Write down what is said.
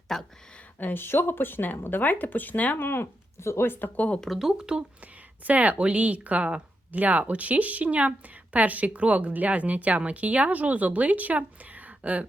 Так, з чого почнемо? Давайте почнемо з ось такого продукту. Це олійка для очищення. Перший крок для зняття макіяжу з обличчя.